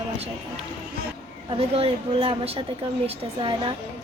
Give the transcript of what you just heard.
বাসায় থাকি। আমি গরিব বলে আমার সাথে কেউ মিশতে চায় না।